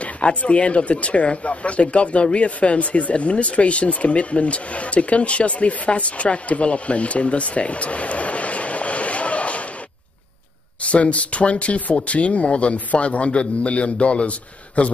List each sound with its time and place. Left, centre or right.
0.0 s speech: left
10.8 s speech: left